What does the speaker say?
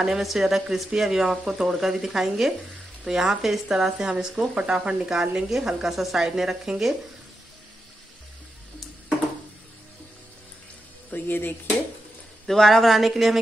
खाने में इससे ज़्यादा क्रिस्पी है। अभी हम आपको तोड़कर भी दिखाएंगे। तो यहाँ पे इस तरह से हम इसको फटाफट निकाल लेंगे, हल्का सा साइड में रखेंगे। तो ये देखिए, दोबारा बनाने के लिए हमें